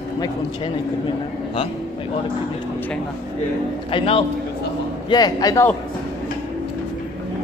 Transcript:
Make from China equipment. Huh? Make all the equipment from China. Yeah. I know. Yeah, I know.